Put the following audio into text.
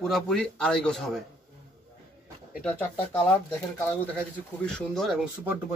পুরোপুরি 2.5 গজ হবে। এটা চারটা কালার দেখেন, কালারগুলো দেখা যাচ্ছে খুবই সুন্দর এবং সুপার ডুপার।